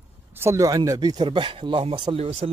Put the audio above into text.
صلوا على النبي تربح، اللهم صل وسلم.